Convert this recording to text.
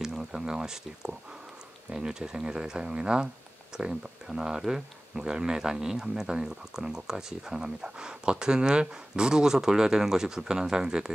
기능을 변경할 수도 있고 메뉴 재생에서의 사용이나 프레임 변화를 뭐 10매 단위, 1매 단위로 바꾸는 것까지 가능합니다. 버튼을 누르고서 돌려야 되는 것이 불편한 사용자들.